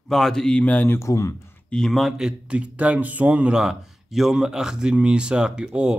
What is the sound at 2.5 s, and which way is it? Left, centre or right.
Speech, right.